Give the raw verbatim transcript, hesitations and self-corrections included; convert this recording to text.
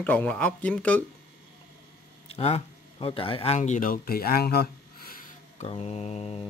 Trùng là ốc chiếm cứ. À, thôi kệ, ăn gì được thì ăn thôi. Còn.